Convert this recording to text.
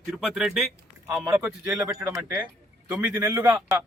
తిరుపతి రెడ్డి ఆ మనకొచ్చి జైల్లో పెట్టడం అంటే 9 నెలలుగా.